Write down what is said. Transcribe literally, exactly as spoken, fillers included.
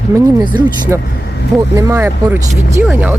Мені незручно, бо немає поруч відділення.